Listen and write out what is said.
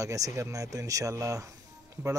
कैसे करना है। तो इंशाल्लाह बड़ा।